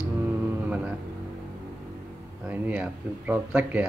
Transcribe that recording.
Mana? Nah ini ya, protect ya.